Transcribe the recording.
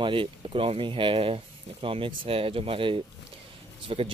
हमारी इकनॉमी है, इकनॉमिक्स है, जो हमारे इस वक्त।